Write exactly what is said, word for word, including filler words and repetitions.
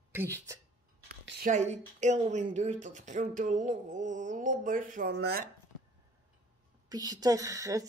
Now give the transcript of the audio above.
Piest. Zij, Elwin dus, dat grote lobbes van me. Piest tegen.